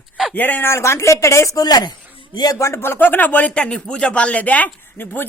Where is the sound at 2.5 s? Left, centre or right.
Left.